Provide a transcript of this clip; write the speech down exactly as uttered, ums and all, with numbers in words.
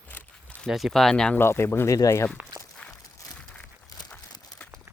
เดี๋ยวสิพาย่างเลาะไปเบิ่งเรื่อยๆครับ